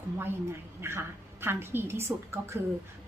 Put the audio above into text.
คุณว่ายังไงนะคะ ทางที่ดีที่สุดก็คือ